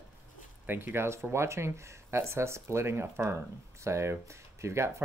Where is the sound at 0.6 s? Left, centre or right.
Right.